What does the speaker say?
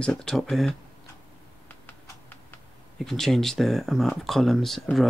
At the top here, you can change the amount of columns, rows.